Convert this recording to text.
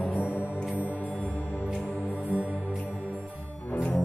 (no speech)